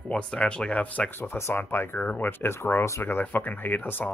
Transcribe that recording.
wants to actually have sex with Hasan Piker, which is gross because I fucking hate Hasan.